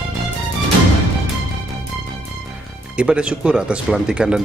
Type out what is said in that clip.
Ibadah syukur atas pelantikan dan